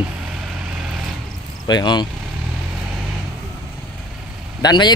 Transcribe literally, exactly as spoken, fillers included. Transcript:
ไปห้อง ดันไป.